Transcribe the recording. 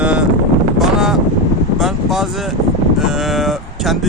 Ben bazı kendi